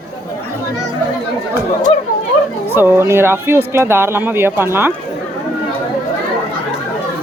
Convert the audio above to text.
So நீங்கள் rough யூஸ்க்கெலாம் தாராளமாக wear பண்ணலாம்.